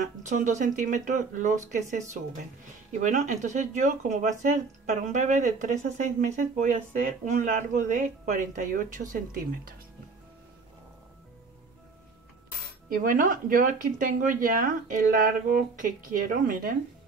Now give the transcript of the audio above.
Son 2 centímetros los que se suben. Y bueno, entonces yo, como va a ser para un bebé de 3 a 6 meses, voy a hacer un largo de 48 centímetros. Y bueno, yo aquí tengo ya el largo que quiero, miren.